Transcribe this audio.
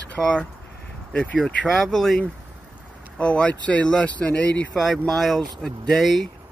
Car. If you're traveling, oh, I'd say less than 85 miles a day.